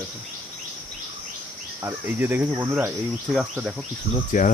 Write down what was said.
আর এই যে দেখেছো বন্ধুরা, এই উচ্ছে গাছটা দেখো কি সুন্দর চেহারা।